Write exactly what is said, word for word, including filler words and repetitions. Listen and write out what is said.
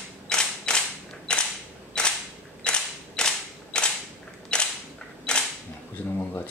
네, 보시는 것과 같이.